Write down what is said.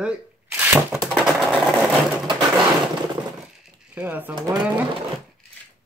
Okay, that's a win.